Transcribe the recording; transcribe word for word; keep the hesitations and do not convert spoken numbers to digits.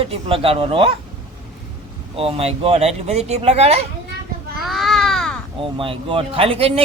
Tip લગાડવાનો હો. ઓ my God, એટલી બધી ટીપ લગાડે? ઓ my God, ખાલી કરી.